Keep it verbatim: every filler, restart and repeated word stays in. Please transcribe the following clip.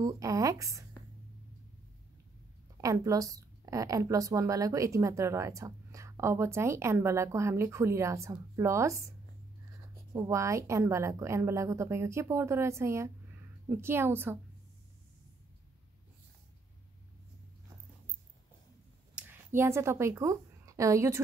X n plus n plus वानवालाको यति मात्र रहेछ। अब चाहिँ एनवालाको हामीले खोलिरहेछौँ, प्लस why एनवालाको एनवालाको तपाईँको के पर्दो रहेछ, यहाँ के आउँछ, यहाँ चाहिँ तपाईँको यो।